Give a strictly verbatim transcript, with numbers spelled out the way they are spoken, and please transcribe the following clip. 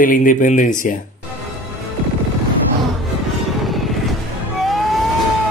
De la Independencia.